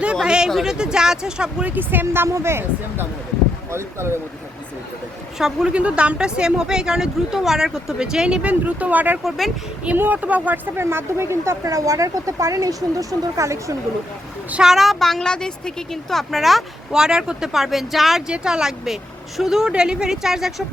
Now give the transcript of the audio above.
ভাইয়া, এই ভিডিওতে যা আছে সবগুলো কি সেম দাম হবে? হ্যাঁ, সেম দাম হবে। অলিভ কালারের মধ্যে থাকতেছে এটা দেখেন। সবগুলো কিন্তু দামটা সেম হবে, এই কারণে দ্রুত অর্ডার করতে হবে। যেই নেবেন দ্রুত অর্ডার করবেন। ইমো অথবা হোয়াটসঅ্যাপের মাধ্যমে কিন্তু আপনারা অর্ডার করতে পারেন এই সুন্দর সুন্দর কালেকশনগুলো। সারা বাংলাদেশ থেকে কিন্তু আপনারা অর্ডার করতে পারবেন, যার যেটা লাগবে। শুধু ডেলিভারি চার্জ 100।